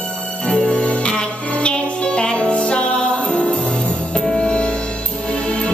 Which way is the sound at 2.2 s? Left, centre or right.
Left.